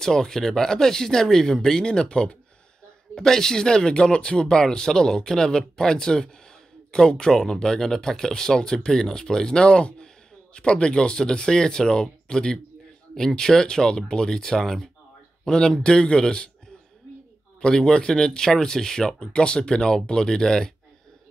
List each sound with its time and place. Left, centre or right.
0.0 s speech: centre
17.6 s speech: left